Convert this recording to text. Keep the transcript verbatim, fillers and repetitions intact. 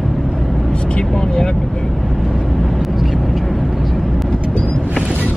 Just keep on yapping, dude. Just keep on drinking pussy.